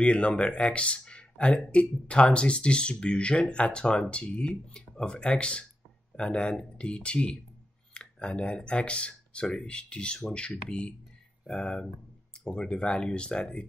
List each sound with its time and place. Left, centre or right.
0.0 s speech: left